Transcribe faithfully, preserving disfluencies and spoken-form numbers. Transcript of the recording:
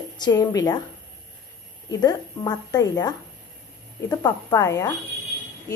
ചേമ്പില, ഇത് മത്തയില, ഇത് പപ്പായ.